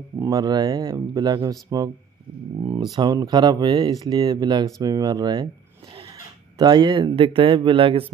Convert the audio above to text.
मार रहा है। Black smoke sound ख़राब है इसलिए ब्लैक स्मोक मार रहा है। तो आइए देखते हैं ब्लैक।